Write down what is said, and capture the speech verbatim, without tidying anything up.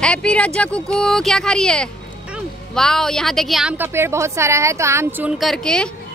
Happy रज्जा Kuku, क्या खा रही है? वाह, यहाँ देखिए आम का पेड़ बहुत सारा है, तो आम चुन करके।